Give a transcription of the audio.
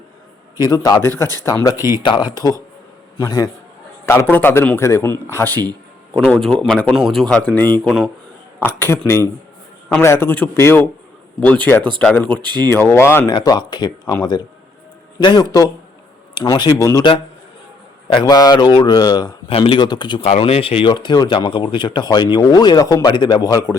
কিন্তু তাদের কাছে তো আমরা কি, তারা তো মানে তারপরেও তাদের মুখে দেখুন হাসি, কোনো অজুহাত নেই, কোনো আক্ষেপ নেই। আমরা এত কিছু পেয়েও বলছি এত স্ট্রাগল করছি, ভগবান, এত আক্ষেপ আমাদের। যাই হোক, তো আমার সেই বন্ধুটা একবার ওর ফ্যামিলিগত কিছু কারণে সেই অর্থে ওর জামা কাপড় কিছু একটা হয়নি, ও এরকম বাড়িতে ব্যবহার করে।